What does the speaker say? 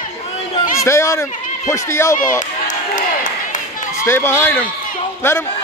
Stay on him. Push the elbow up. Stay behind him. Let him.